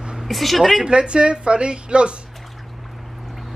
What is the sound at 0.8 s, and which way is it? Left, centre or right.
A woman's voice, right.